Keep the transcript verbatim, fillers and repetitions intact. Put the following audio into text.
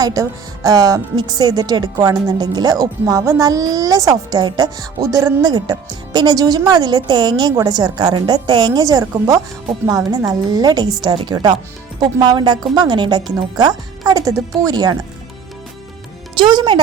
Mix ചെയ്തിട്ട് എടുക്കുകയാണെന്നുണ്ടെങ്കിൽ ഉപ്മാവ് നല്ല സോഫ്റ്റായിട്ട് ഉതിർന്ന് കിട്ടും. പിന്നെ ജൂജുമ്മ അതിൽ തേങ്ങയും കൂടെ ചേർക്കാറുണ്ട്. തേങ്ങ ചേർക്കുമ്പോൾ ഉപ്മാവിന് നല്ല ടേസ്റ്റ് ആയിരിക്കും കേട്ടോ. അപ്പോൾ ഉപ്മാവ് ഉണ്ടാക്കുമ്പോൾ അങ്ങനെ ഉണ്ടാക്കി നോക്കുക. അടുത്തത് പൂരിയാണ്. ജൂജുമ്മ.